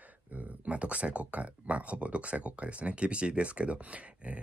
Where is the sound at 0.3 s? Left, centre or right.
Right.